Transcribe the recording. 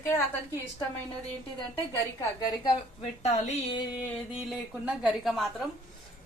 అతనికి ఇష్టమైనది ఏంటిదంటే గరిక. గరిక పెట్టాలి, ఏది లేకున్నా గరిక మాత్రం.